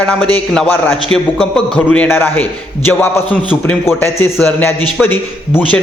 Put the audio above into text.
एक नवा राजकीय भूकंप घडून येणार आहे. जेव्हापासून सुप्रीम कोर्टाचे सरन्यायाधीशपदी भूषण.